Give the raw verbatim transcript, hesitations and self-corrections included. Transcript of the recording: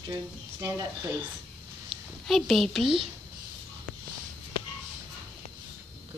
Drew, stand up, please. Hi, baby.